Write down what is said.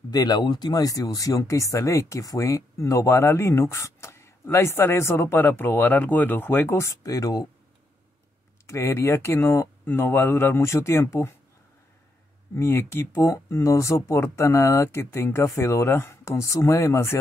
De la última distribución que instalé, que fue Nobara Linux. La instalé solo para probar algo de los juegos, pero creería que no va a durar mucho tiempo. Mi equipo no soporta nada que tenga Fedora, consume demasiado.